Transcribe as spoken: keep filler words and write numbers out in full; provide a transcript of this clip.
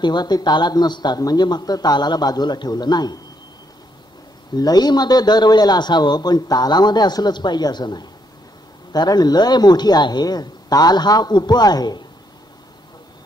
तेव्हा ते तालात नसतात, म्हणजे मग तर तालाला बाजूला ठेवलं नाही. लयीमध्ये दरवेळेला असावं, पण तालामध्ये असलंच पाहिजे असं नाही, कारण लय मोठी आहे, ताल हा उप आहे.